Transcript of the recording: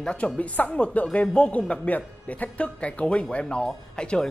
Đã chuẩn bị sẵn một tựa game vô cùng đặc biệt để thách thức cái cấu hình của em nó. Hãy chờ.